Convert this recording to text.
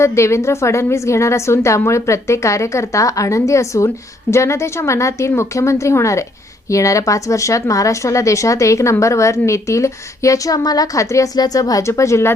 देवेंद्र फडणवीस घेणार असून त्यामुळे प्रत्येक कार्यकर्ता आनंदी असून जनतेच्या मनातील मुख्यमंत्री होणार आहे. येणाऱ्या 5 वर्षात महाराष्ट्राला देशात एक नंबरवर नेतील याची आम्हाला खात्री असल्याचं भाजप जिल्हा.